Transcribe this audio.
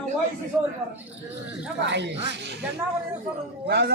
ஓய்சி சோறு போடுறேன். ஏப்பா, என்ன ஒரு சொல்றது?